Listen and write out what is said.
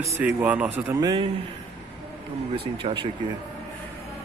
Ser igual a nossa também. Vamos ver se a gente acha aqui.